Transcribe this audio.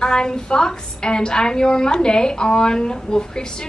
I'm Fox, and I'm your Monday on Wolf Creek Studios.